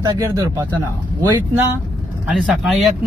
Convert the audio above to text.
तागेर धरपाचो ना, वयतना आनी सकाळी येतना.